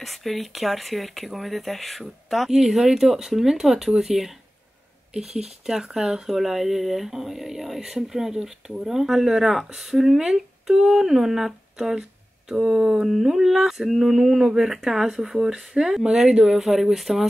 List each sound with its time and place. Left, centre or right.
0.0 s speech: centre
13.0 s speech: centre